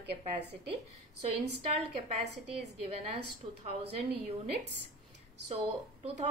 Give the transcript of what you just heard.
Capacity. So installed capacity is given as 2000 units. So 2000